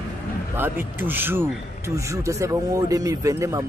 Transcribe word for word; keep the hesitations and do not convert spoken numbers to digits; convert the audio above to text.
Babi toujours, toujours tosala bango deux mille vingt-deux.